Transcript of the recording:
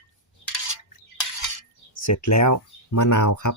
เสร็จแล้วมะนาวครับ